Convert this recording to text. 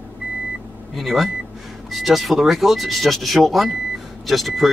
Anyway, it's just for the records, it's just a short one, just to prove.